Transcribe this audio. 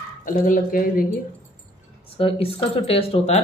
अलग अलग क्या है देखिए, इसका जो टेस्ट होता है।